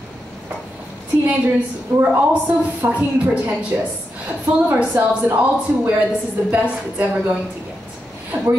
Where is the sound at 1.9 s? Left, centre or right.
Centre.